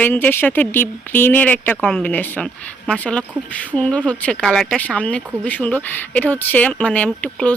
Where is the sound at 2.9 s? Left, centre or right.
Left.